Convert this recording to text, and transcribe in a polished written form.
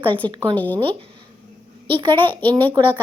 ಕಲಸಿಟ್ಕೊಂಡಿದ್ದೀನಿ. ಈ ಕಡೆ ಎಣ್ಣೆ ಕೂಡ.